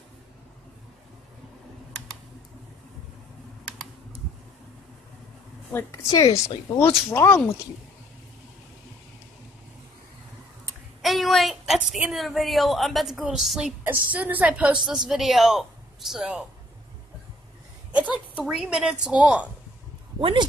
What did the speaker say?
Like, seriously, what's wrong with you? Anyway, that's the end of the video. I'm about to go to sleep as soon as I post this video. So, it's like 3 minutes long. When is